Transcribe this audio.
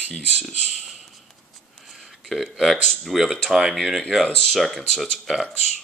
Pieces. Okay, X, do we have a time unit? Yeah, the seconds, that's X.